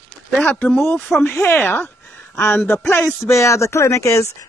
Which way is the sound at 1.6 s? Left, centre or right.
Left.